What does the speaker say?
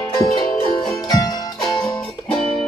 (no speech)